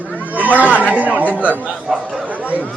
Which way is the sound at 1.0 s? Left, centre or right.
Right.